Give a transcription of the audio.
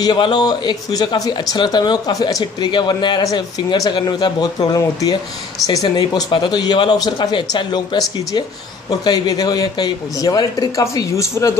ये वाला एक फीचर काफ़ी अच्छा लगता है मेरे को, काफ़ी अच्छी ट्रिक है, वरना यार ऐसे फिंगर से करने में तो बहुत प्रॉब्लम होती है, सही से नहीं पहुंच पाता। तो ये वाला ऑप्शन काफ़ी अच्छा है, लॉन्ग प्रेस कीजिए और कहीं भी देखो ये कहीं पहुंच। ये वाला ट्रिक काफ़ी यूजफुल है।